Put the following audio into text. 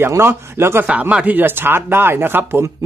ยงเนาะแล้วก็สามารถที่จะชาร์จได้นะครับผม